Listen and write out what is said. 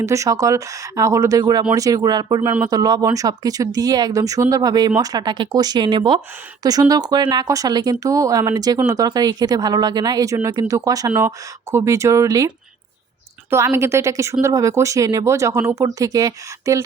কিন্তু সকল হলুদের গুঁড়া, মরিচের গুঁড়ার পরিমাণ মতো লবণ সব কিছু দিয়ে একদম সুন্দরভাবে এই মশলাটাকে কষিয়ে নেব। তো সুন্দর করে না কষালে কিন্তু মানে যে কোনো তরকারি খেতে ভালো লাগে না, এই জন্য কিন্তু কষানো খুবই জরুরি। তো আমি কিন্তু এটাকে সুন্দরভাবে কষিয়ে নেব। যখন উপর থেকে তেল।